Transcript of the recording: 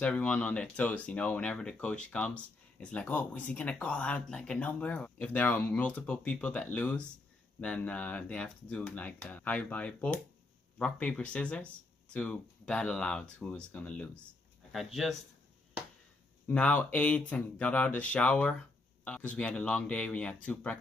Everyone on their toes, you know, whenever the coach comes, it's like, oh, is he gonna call out like a number? If there are multiple people that lose, then they have to do like a 가위바위보, rock, paper, scissors, to battle out who is gonna lose. Like I just now ate and got out of the shower because we had a long day. We had two practice.